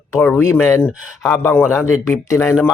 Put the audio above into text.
for women, habang 159 naman.